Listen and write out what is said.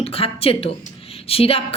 খাচ্ছে তো, সিরাপ।